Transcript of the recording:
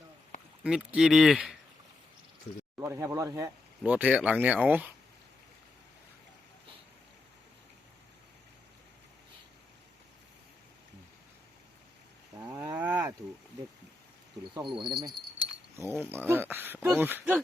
มิดกีดี รอดแท้บ่รอดแท้ รถเทะหลังเนี่ยเอา สาธุเด็กตัวละ2 โลให้ได้ไหม เอามาเอา